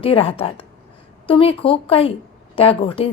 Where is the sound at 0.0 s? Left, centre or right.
Left.